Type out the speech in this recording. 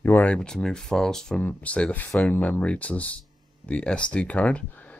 You are able to move files from, say, the phone memory to the SD card.